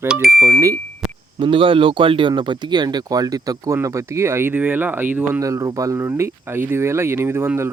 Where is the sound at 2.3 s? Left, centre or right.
Right.